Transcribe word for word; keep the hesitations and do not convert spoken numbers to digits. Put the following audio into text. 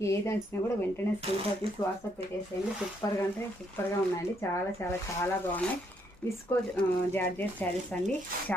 ఏది నచ్చినా కూడా వెంటనే స్క్రీన్ షాట్ తీసి వాట్సాప్ పెట్టేసేయండి. సూపర్గా అంటే సూపర్గా ఉన్నాయండి. చాలా చాలా చాలా బాగున్నాయి. విస్కో జార్జెట్ శారీస్ అండి.